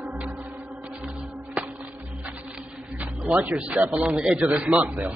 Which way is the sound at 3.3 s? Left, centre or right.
Right.